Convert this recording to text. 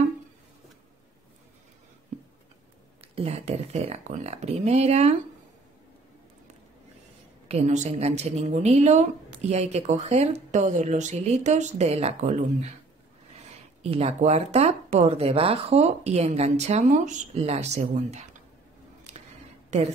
La tercera con la primera, que no se enganche ningún hilo, y hay que coger todos los hilitos de la columna. Y la cuarta por debajo y enganchamos la segunda.